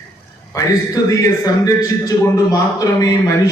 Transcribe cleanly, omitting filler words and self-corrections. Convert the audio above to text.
പരിസ്ഥിതിയെ സംരക്ഷിച്ചുകൊണ്ട് മാത്രമേ മനുഷ്യ